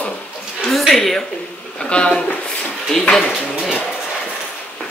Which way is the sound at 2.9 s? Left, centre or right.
Centre.